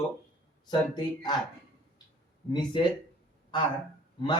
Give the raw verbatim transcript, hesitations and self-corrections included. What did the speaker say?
શરતી આર, નિષેધ આર.